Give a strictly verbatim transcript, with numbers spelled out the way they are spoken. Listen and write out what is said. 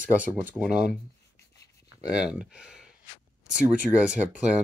Discussing what's going on and see what you guys have planned.